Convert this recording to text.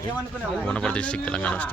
Wanaparthy district, Telangana.